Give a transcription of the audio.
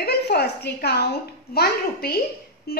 We will firstly count 1 rupee note.